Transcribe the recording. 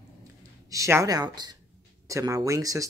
Shout out to my wing sister.